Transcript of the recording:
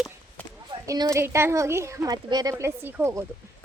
ಇನ್ನು ರಿಟರ್ನ್ ಹೋಗಿ ಮತ್ತೆ ಬೇರೆ ಪ್ಲೇಸಿಗೆ ಹೋಗೋದು.